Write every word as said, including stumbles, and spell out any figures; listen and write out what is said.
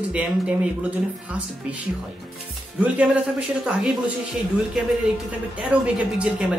Dam ট্যাম এগুলোর জন্য fast বেশি হয়। ডুয়েল ক্যামেরা থাকবে, সেটা তো আগেই বলেছি। সেই ডুয়েল ক্যামেরার একটি থাকবে তেরো মেগাপিক্সেল ক্যামেরা।